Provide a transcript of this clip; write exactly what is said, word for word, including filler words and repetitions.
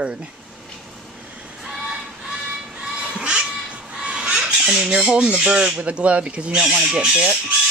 I mean, you're holding the bird with a glove because you don't want to get bit.